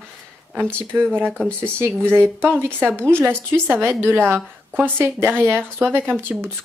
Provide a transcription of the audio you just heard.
Un petit peu, voilà, comme ceci, et que vous n'avez pas envie que ça bouge, l'astuce, ça va être de la coincer derrière, soit avec un petit bout de